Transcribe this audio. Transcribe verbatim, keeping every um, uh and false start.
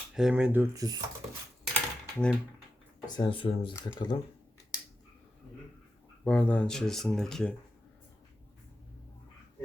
H M dört yüz nem sensörümüzü takalım. Bardağın içerisindeki